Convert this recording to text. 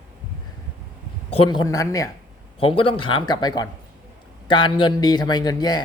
คนคนนั้นเนี่ย ผมก็ต้องถามกลับไปก่อน การเงินดีทำไมเงินแย่